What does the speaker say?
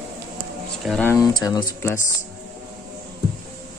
Sekarang channel 11.